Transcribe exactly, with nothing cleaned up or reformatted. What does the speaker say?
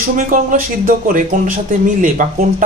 সমীকরণগুলো সিদ্ধ করে কোনটার সাথে মিলে বা কোনটা।